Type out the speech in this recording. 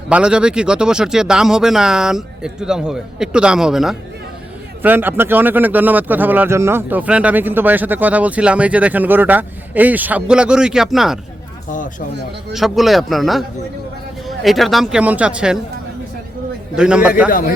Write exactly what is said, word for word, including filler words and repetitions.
ভালো যাবে কি গত বছর চেয়ে দাম হবে না? একটু দাম হবে। একটু দাম হবে না? ফ্রেন্ড, আপনাকে অনেক অনেক ধন্যবাদ কথা বলার জন্য। তো ফ্রেন্ড, আমি কিন্তু ভাইয়ের সাথে কথা বলছিলাম। এই যে দেখেন গরুটা, এই সবগুলা গরুই কি আপনার? হ্যাঁ, সবগুলোই আপনার না? এইটার দাম কেমন চাচ্ছেন দুই নম্বরটা?